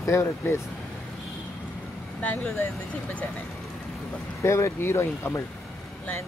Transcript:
Favourite place? Bangalore தான் இருந்துச்சு, இப்போ சென்னை. Favourite heroine Tamil?